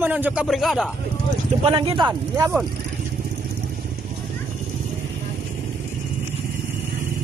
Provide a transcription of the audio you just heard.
Menem su kabrigada. Su pananggitan, nia bun.